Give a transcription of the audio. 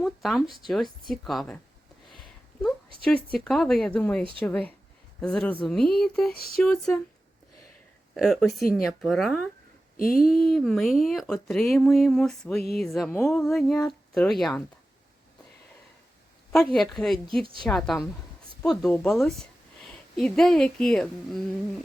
Там щось цікаве. Ну, щось цікаве, я думаю, що ви зрозумієте, що це. Осіння пора, і ми отримуємо свої замовлення троянд. Так як дівчатам сподобалось, і деякі